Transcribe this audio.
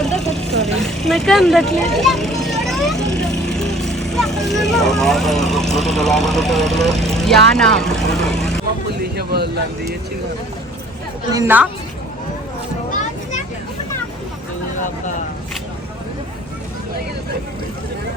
నాకు అందట్లేదు. యానాం నిన్న.